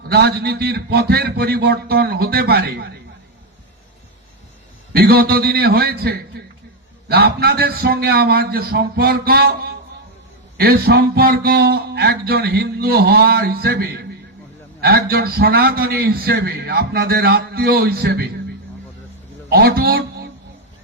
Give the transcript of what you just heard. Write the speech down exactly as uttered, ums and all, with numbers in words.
রাজনীতির পথের পরিবর্তন হতে পারে, বিগত দিনে হয়েছে। আপনাদের সঙ্গে আমার যে সম্পর্ক, এ সম্পর্ক একজন হিন্দু হওয়ার হিসেবে, একজন সনাতনী হিসেবে, আপনাদের আত্মীয় হিসেবে অটুট।